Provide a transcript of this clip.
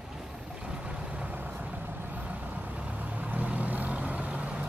(no speech)